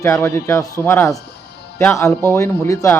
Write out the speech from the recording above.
4 वाजेच्या सुमारास त्या अल्पवयीन मुलीचा.